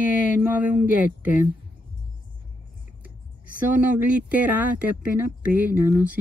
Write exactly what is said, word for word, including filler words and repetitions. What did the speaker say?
Nuove unghiette sono glitterate appena appena, non si